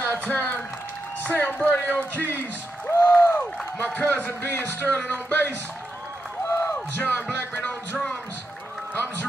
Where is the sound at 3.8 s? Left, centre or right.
Left.